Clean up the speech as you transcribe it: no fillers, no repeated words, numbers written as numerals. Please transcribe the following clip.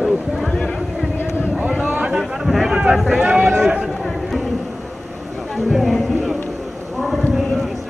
Andhra Pradesh.